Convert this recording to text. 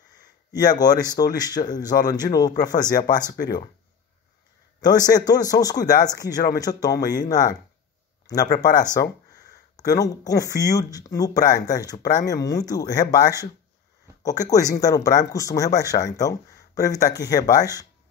E agora estou isolando de novo para fazer a parte superior. Então, esses aí todos são os cuidados que geralmente eu tomo aí na preparação, porque eu não confio no Prime, tá, gente? O Prime é muito rebaixa. Qualquer coisinha que tá no Prime costuma rebaixar. Então, para evitar que rebaixe,